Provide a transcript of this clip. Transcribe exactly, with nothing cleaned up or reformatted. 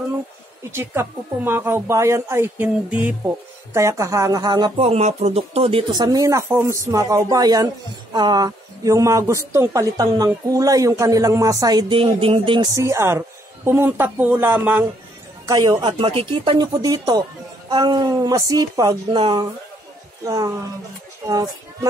Nung i-check up ko po mga kaubayan ay hindi po. Kaya kahanga-hanga po ang mga produkto dito sa Mina Homes mga kaubayan. Uh, yung mga gustong palitang ng kulay, yung kanilang mga siding, dingding C R, pumunta po lamang kayo at makikita nyo po dito ang masipag na uh, uh, na